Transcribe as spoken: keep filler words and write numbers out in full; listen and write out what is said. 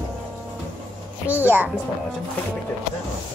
Fia. This one, Arjun. Take a picture of that one.